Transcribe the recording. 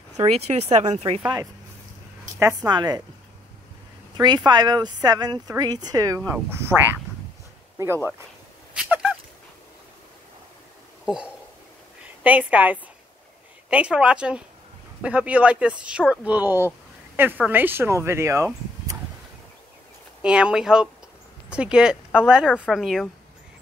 32735. That's not it. 350732. Oh, crap. Let me go look. Oh. Thanks, guys. Thanks for watching. We hope you like this short little informational video. And we hope to get a letter from you.